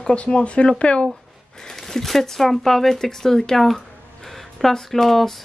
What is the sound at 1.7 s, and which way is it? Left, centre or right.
Speech, centre.